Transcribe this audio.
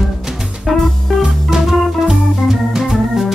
(no speech)